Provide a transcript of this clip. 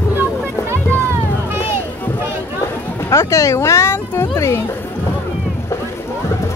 Okay, one, two, three.